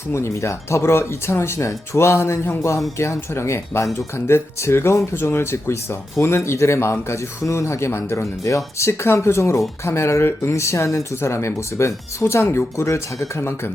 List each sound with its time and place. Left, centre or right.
0.1 s speech: left